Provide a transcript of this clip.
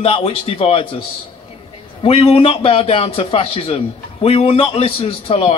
That which divides us. We will not bow down to fascism. We will not listen to lies.